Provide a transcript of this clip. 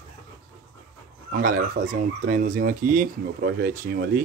Então, galera, fazer um treinozinho aqui, meu projetinho ali.